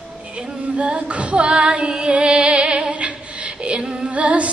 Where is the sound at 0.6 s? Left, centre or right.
Right.